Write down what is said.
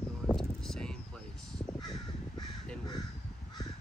Going to the same place, inward.